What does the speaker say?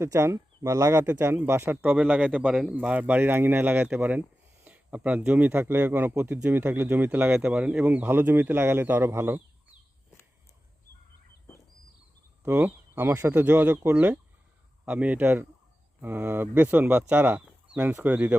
চান বা লাগাতে চান, বাসার টবে লাগাইতে পারেন বা বাড়ির আঙিনায় লাগাইতে পারেন। আপনার জমি থাকলে, কোনো পতিত জমি থাকলে জমিতে লাগাইতে পারেন এবং ভালো জমিতে লাগালে তো আরও ভালো। তো আমার সাথে যোগাযোগ করলে আমি এটার বেসন বা চারা ম্যানেজ করে দিতে।